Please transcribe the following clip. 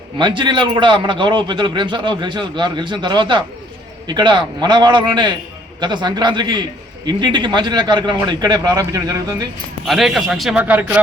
మంచినీళ్ళను కూడా మన గౌరవ పెద్దలు ప్రేమ్సాగర్ గారు గెలిచిన తర్వాత ఇక్కడ మన వాడలోనే గత సంక్రాంతికి ఇంటింటికి మంచినీళ్ళ కార్యక్రమం కూడా ఇక్కడే ప్రారంభించడం జరుగుతుంది. అనేక సంక్షేమ కార్యక్రమాలు.